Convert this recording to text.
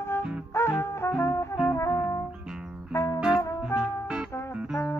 (no speech)